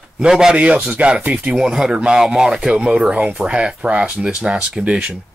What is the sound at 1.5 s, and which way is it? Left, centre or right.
Speech, centre.